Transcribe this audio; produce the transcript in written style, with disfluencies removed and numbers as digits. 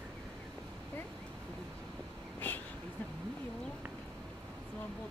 え？無理よ。スワンボー。